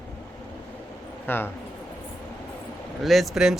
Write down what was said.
हां, लेच प्रेम.